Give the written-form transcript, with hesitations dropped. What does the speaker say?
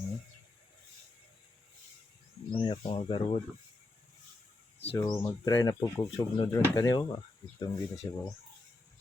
Mao ni akong agarwood. So mag-try na pud kog sugnod ron kani oh. Itong gini siya ba.